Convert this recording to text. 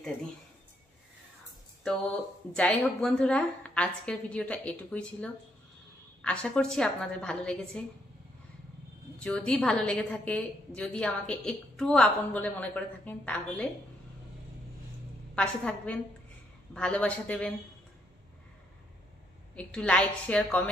ইত্যাদি। তো যাই হোক বন্ধুরা, আজকের ভিডিওটা এটুকুই ছিল। আশা করছি আপনাদের ভালো লেগেছে। যদি ভালো লেগে থাকে, যদি আমাকে একটুও আপন বলে মনে করে থাকেন, তাহলে পাশে থাকবেন, ভালোবাসা দেবেন, একটু like, share, comment.